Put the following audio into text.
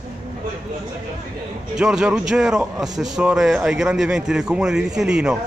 Giorgia Ruggero, assessore ai grandi eventi del comune di Nichelino.